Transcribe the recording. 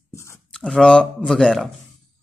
रा वगैरह।